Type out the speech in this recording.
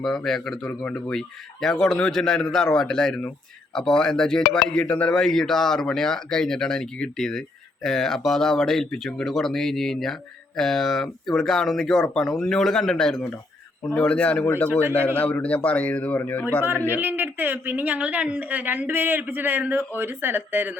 Bag എടുത്ത് കൊടുക്കൊണ്ട് പോയി. ഞാൻ കൊണ്ടുവന്ന് വെച്ചിട്ടുണ്ടായിരുന്നത് തറവാട്ടിലായിരുന്നു. അപ്പോൾ എന്താ വെച്ച് കഴിഞ്ഞാൽ വൈകിട്ട്, ഇന്നലെ വൈകിട്ട് 6 മണി കഴിഞ്ഞിട്ടാണ് എനിക്ക് കിട്ടിയത്. അപ്പോൾ അത് അവിടെ ഏൽപ്പിച്ചു. ഇങ്ങോട്ട് കൊണ്ടുവന്ന് കഴിഞ്ഞ് കഴിഞ്ഞാൽ ഇവൾ കാണുമെന്ന് എനിക്ക് ഉറപ്പാണ്. ഉണ്ണിയോള് കണ്ടിട്ടുണ്ടായിരുന്നു കേട്ടോ. ഉണ്ണിയോള് ഞാനും കൂടിയിട്ട് പോയിട്ടുണ്ടായിരുന്നു. അവരോട് ഞാൻ പറയരുത് പറഞ്ഞു. അവർ പറഞ്ഞില്ല. പറഞ്ഞില്ല എന്റെ അടുത്ത്. പിന്നെ ഞങ്ങൾ രണ്ടുപേരും ഏൽപ്പിച്ചിട്ടായിരുന്നത് ഒരു സ്ഥലത്തായിരുന്നു.